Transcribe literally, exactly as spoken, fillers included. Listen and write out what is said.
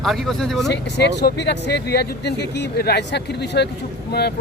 আর কি কোশ্চেন আছে বলুন? শেখ- শেখ শফিক আর শেখ রিয়াজউদ্দিনকে কি রাজসাক্ষীর বিষয়ে কিছু উম,